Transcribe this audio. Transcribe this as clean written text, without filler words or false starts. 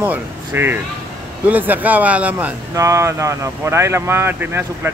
Amor. Sí. ¿Tú le sacabas a la mano? No, no, no. Por ahí la mamá tenía su